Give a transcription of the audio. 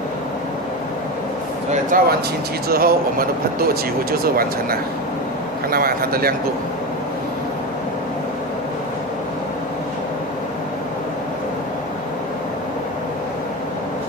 所以炸完清漆之后，我们的喷镀几乎就是完成了，看到吗？它的亮度。